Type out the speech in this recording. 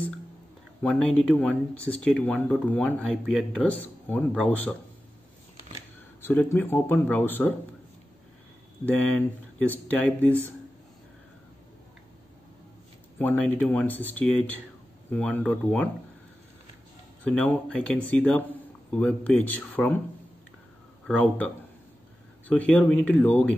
192.168.1.1 IP address on browser. So let me open browser, then just type this 192.168.1.1. So now I can see the web page from router. So here we need to log in.